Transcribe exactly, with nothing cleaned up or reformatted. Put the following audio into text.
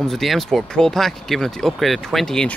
Comes with the M Sport Pro Pack, giving it the upgraded twenty inch.